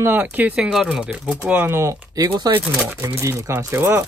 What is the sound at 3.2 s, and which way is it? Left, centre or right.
Speech, right.